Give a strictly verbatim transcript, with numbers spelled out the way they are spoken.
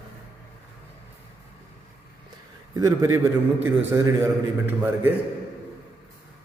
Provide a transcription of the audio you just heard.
இது ஒரு பெரிய பெட்ரூம், நூற்றி இருபது சதுரடி வரக்கூடிய பெட்ரூமாக இருக்குது.